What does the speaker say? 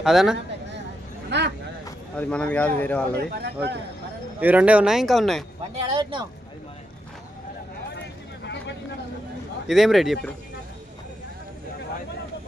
అదన్నా? అది మనది కాదు, వేరే వాళ్ళది. ఓకే, ఇవి రెండే ఉన్నాయి, ఇంకా ఉన్నాయి. ఇదేం రేట్ చెప్పారు?